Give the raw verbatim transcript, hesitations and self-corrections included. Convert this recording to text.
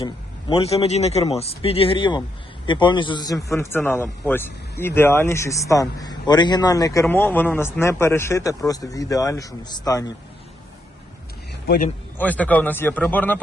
Мультимедійне кермо з підігрівом і повністю з усім функціоналом. Ось ідеальніший стан. Оригінальне кермо, воно у нас не перешите, просто в ідеальнішому стані. Потім ось така у нас є приборна.